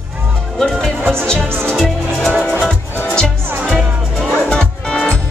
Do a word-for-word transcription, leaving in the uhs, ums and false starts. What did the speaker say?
What if it was just me? Just me?